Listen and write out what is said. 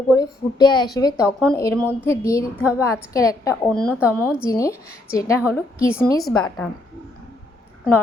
করে ফুটে আসবে তখন এর মধ্যে দিয়ে দিতে হবে আজকের একটা অন্যতম জিনিস, যেটা হলো কিশমিশ বাটা।